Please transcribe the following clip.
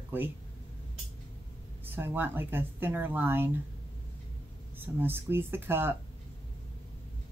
So I want like a thinner line. So I'm going to squeeze the cup.